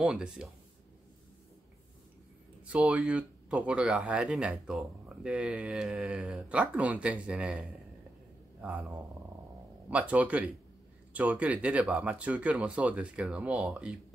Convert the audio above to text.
うんですよ。そういうところが流行りないと。で、トラックの運転手でね、まあ、長距離出れば、まあ、中距離もそうですけれども、いっ